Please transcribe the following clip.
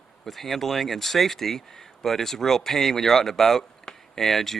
with handling and safety, but it's a real pain when you're out and about and you